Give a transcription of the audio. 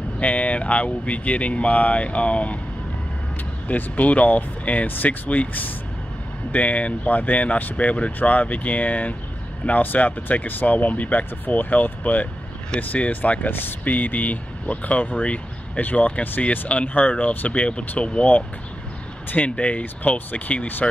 And I will be getting my this boot off in 6 weeks. Then by then I should be able to drive again. And I also have to take it slow. I won't be back to full health, but this is like a speedy recovery. As you all can see, it's unheard of to be able to walk 10 days post Achilles surgery.